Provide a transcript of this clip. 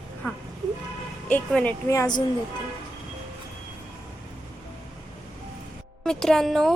हां, एक मिनिट, मी अजून देते. मित्रांनो.